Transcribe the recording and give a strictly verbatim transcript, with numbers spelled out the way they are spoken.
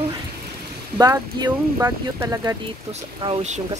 Bagyong bagyo talaga dito sa Kaohsiung.